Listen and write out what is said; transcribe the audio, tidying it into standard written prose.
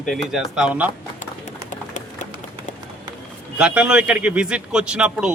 తెలియజేస్తా ఉన్నాం. గతంలో ఇక్కడికి విజిట్కి వచ్చినప్పుడు.